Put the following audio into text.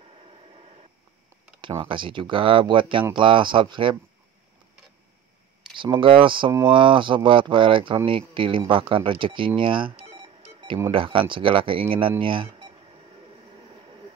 Terima kasih juga buat yang telah subscribe. Semoga semua sobat Pak Elektronik dilimpahkan rezekinya, dimudahkan segala keinginannya.